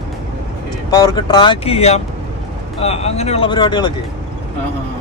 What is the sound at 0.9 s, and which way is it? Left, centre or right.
Speech, centre.